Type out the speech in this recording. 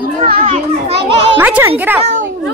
My turn, get out.